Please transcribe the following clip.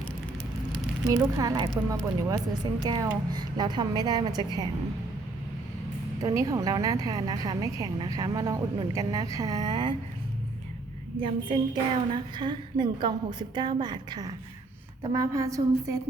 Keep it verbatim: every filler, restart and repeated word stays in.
มีลูกค้าหลายคนมาบ่นอยู่ว่าซื้อเส้นแก้ว แล้วทำไม่ได้มันจะแข็ง ตัวนี้ของเราน่าทานนะคะ ไม่แข็งนะคะ มาลองอุดหนุนกันนะคะ ยำเส้นแก้วนะคะหนึ่งกล่องหกสิบเก้าบาทค่ะ ต่อมาพาชมเซต